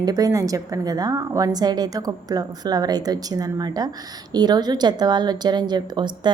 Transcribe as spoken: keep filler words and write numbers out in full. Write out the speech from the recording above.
ఎండిపోయిందని చెప్పాను కదా, one side అయితే ఒక ఫ్లవర్ అయితే వచ్చిందనమాట. ఈరోజు చెత్త వాళ్ళు వచ్చారని చెప్పి వస్తారు.